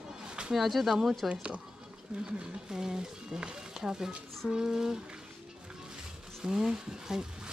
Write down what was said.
Me ayuda mucho esto. キャベツですね。はい。